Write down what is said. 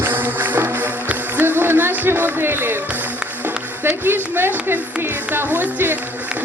Це були наші моделі, такі ж мешканці та гості.